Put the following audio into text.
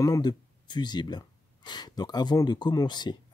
Nombre de fusibles. Donc avant de commencer.